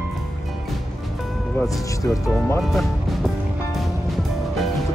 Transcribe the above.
24 марта.